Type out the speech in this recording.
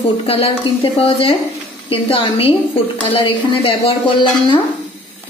Food colour কিনতে পাওয়া যায়, কিন্তু আমি ফুড কালার এখানে ব্যবহার করলাম না।